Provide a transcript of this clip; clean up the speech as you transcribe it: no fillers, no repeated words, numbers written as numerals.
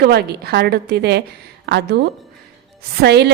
ವಾಗಿ ಹರಡುತ್ತಿದೆ. ಅದು.